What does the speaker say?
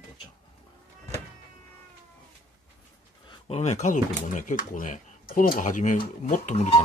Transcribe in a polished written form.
ちゃん。このね、家族もね、結構ね、この子はじめ、もっと無理かな。